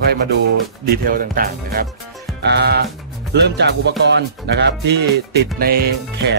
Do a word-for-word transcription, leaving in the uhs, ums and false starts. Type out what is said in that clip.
ค่อยมาดู detail ต่างๆนะครับ อ่าเริ่มจากอุปกรณ์นะครับที่ติดในแขน